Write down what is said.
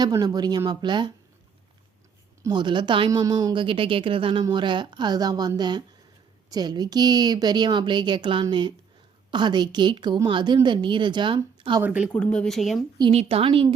என்ன பண்ண போறீங்க மாப்பிள்ள? முதல்ல தாய் மாமா உங்ககிட்ட கேட்குறதான முறை, அதுதான் வந்தேன். செல்விக்கு பெரிய மாப்பிள்ளையை கேட்கலான்னு. அதை கேட்கவும் அதிர்ந்த நீரஜா, அவர்கள் குடும்ப விஷயம் இனி தான் இங்கு.